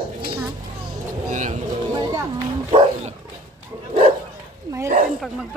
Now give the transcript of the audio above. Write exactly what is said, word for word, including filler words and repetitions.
Ha? Yan ang Wala. Mahirap yun pag mag.